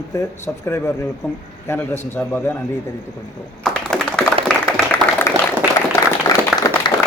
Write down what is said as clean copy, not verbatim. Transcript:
சப்ஸ்கிரைபர்களுக்கும் candle ration சார்பாக நன்றியை தெரிவித்துக் கொள்கிறோம்.